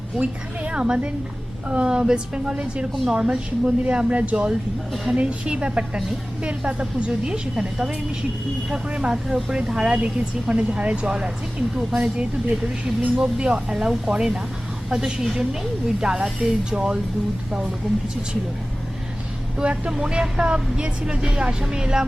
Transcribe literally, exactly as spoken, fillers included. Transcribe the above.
ওইখানে আমাদের ওয়েস্ট বেঙ্গলে যেরকম নর্মাল শিব মন্দিরে আমরা জল দিই, এখানে সেই ব্যাপারটা নেই, বেলপাতা পুজো দিয়ে সেখানে। তবে এমনি শিব ঠাকুরের মাথার ওপরে ধারা দেখেছি, ওখানে ধারায় জল আছে, কিন্তু ওখানে যেহেতু ভেতরে শিবলিঙ্গ অবধি অ্যালাউ করে না, হয়তো সেই জন্যেই ওই ডালাতে জল দুধ বা ওরকম কিছু ছিল না। তো একটা মনে একটা ইয়ে ছিল যে আসামে এলাম।